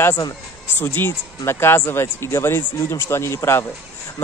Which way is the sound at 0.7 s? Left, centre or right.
Left.